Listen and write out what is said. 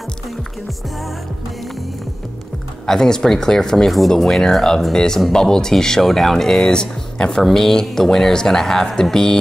I think it's pretty clear for me who the winner of this bubble tea showdown is. And for me, the winner is gonna have to be